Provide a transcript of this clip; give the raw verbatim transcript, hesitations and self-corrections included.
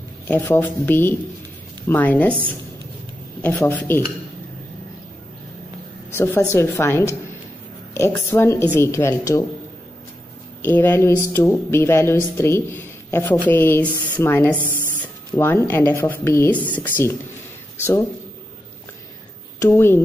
F of B minus f of A. So first we'll find x one is equal to A value is two, B value is three, f of A is minus one and f of B is sixteen. So two.